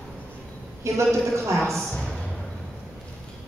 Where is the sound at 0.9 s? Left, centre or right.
Right.